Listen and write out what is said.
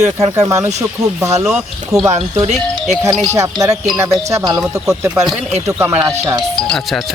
এখানকার মানুষও খুব ভালো, খুব আন্তরিক। এখানে এসে আপনারা কেনা বেচা ভালো মতো করতে পারবেন, এটুকু আমার আশা আছে। আচ্ছা।